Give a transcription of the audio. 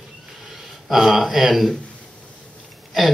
And